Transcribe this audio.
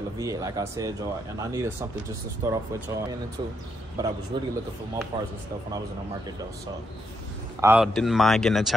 The V8, like I said, y'all, and I needed something just to start off with, y'all, into. But I was really looking for Mopars and stuff when I was in the market though, so I didn't mind getting a